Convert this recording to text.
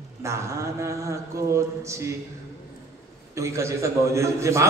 나나 꽃이 여기까지 일단 뭐 이제.